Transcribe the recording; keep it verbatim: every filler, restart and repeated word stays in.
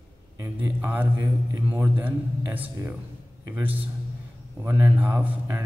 If the R wave is more than S wave, if it's one and a half and